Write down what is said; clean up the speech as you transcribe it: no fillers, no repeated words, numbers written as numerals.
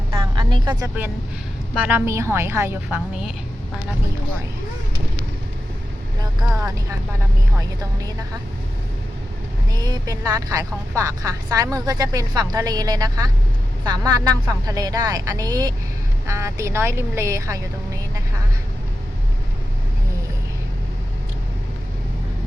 ต่างๆ อันนี้ก็จะเป็น บารมีหอยค่ะอยู่ฝั่งนี้ บารมีหอย แล้วก็นี่ค่ะบารมีหอยอยู่ตรงนี้นะคะ อันนี้เป็นร้านขายของฝากค่ะ ซ้ายมือก็จะเป็นฝั่งทะเลเลยนะคะ สามารถนั่งฝั่งทะเลได้ อันนี้ ตีน้อยริมเลค่ะอยู่ตรงนี้นะคะ นี่